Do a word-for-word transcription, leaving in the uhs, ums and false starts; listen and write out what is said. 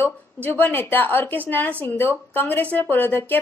ଯୁବ ନେତା ଅର୍କେଶ ନାରାୟଣ ସିଂଦେଓ, କଂଗ୍ରେସର ପୌରାଧ୍ୟକ୍ଷ।